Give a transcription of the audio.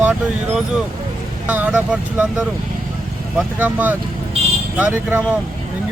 పాటు ఈరోజు ఆడపడుచులందరూ బతుకమ్మ కార్యక్రమం.